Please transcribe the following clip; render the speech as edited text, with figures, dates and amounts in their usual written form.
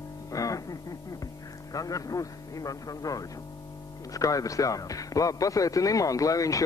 Jā. Kangars būs Imants Anzovičs. Skaidrs, jā. Labi, pasveicinu Imantu, lai viņš.